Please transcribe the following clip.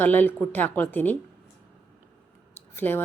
ಕಲ್ಲಲ್ಲಿ ಕುಟ್ಟಿ ಹಾಕ್ಕೊಳ್ತೀನಿ. ಫ್ಲೇವರ್.